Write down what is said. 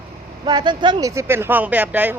ว่าทั้งๆนี่สิเป็นห้องแบบใด